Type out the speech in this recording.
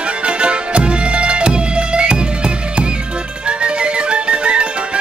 (no speech)